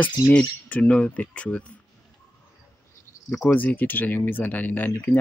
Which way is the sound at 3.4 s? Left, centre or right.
Left.